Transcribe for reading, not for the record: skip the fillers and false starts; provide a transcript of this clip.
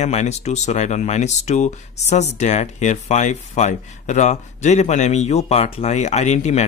Minus 2, so write on minus 2 such that here 5 5। र जहिले पनि हामी यो पार्टलाई आइडेन्टिटी।